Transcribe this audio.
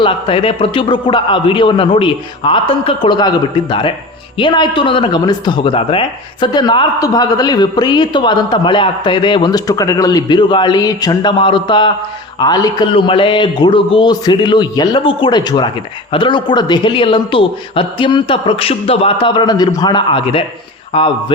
ಆಗ್ತಾ ಇದೆ. ಪ್ರತಿಯೊಬ್ಬರು ಕೂಡ ಆ ವಿಡಿಯೋವನ್ನು ನೋಡಿ ಆತಂಕಕ್ಕೊಳಗಾಗಿಬಿಟ್ಟಿದ್ದಾರೆ. ಏನಾಯ್ತು ಅನ್ನೋದನ್ನು ಗಮನಿಸ್ತಾ ಹೋಗೋದಾದ್ರೆ, ಸದ್ಯ ನಾರ್ತ್ ಭಾಗದಲ್ಲಿ ವಿಪರೀತವಾದಂಥ ಮಳೆ ಆಗ್ತಾ ಇದೆ. ಒಂದಷ್ಟು ಕಡೆಗಳಲ್ಲಿ ಬಿರುಗಾಳಿ, ಚಂಡಮಾರುತ, ಆಲಿಕಲ್ಲು ಮಳೆ, ಗುಡುಗು, ಸಿಡಿಲು ಎಲ್ಲವೂ ಕೂಡ ಜೋರಾಗಿದೆ. ಅದರಲ್ಲೂ ಕೂಡ ದೆಹಲಿಯಲ್ಲಂತೂ ಅತ್ಯಂತ ಪ್ರಕ್ಷುಬ್ಧ ವಾತಾವರಣ ನಿರ್ಮಾಣ ಆಗಿದೆ. ಆ.